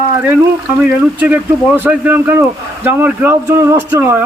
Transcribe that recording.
রেনু, আমি রেনুর থেকে একটু বড় সাইজ দিলাম কেন, যে আমার গ্রাহক যেন নষ্ট নয়।